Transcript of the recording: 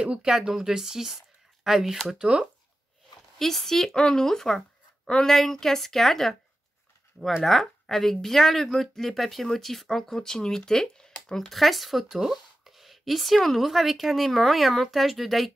Ou 4, donc de 6 à 8 photos. Ici, on ouvre. On a une cascade. Voilà, avec bien les papiers motifs en continuité. Donc, 13 photos. Ici, on ouvre avec un aimant et un montage de die.